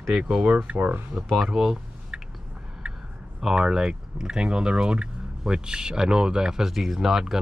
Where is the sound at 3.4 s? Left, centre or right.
Centre.